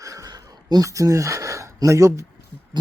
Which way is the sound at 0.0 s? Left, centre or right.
Right.